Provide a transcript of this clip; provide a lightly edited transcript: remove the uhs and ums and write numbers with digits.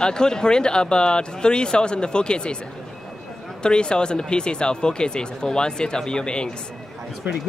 I could print about 3,000 full cases, 3,000 pieces of full cases for one set of UV inks. It's pretty good.